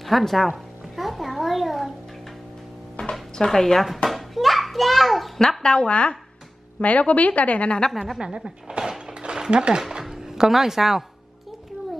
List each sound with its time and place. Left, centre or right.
0.0 s speech: centre
0.5 s babbling: centre
3.0 s music: centre
4.1 s children playing: centre
5.6 s a woman's voice: left
8.2 s a sound: centre
9.2 s music: right
10.0 s speech: centre